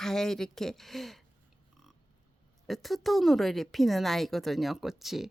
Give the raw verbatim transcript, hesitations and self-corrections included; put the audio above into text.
이렇게 투톤으로 이렇게 피는 아이거든요, 꽃이.